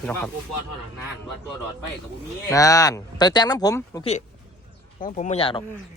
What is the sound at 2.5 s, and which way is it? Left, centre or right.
Speech, centre.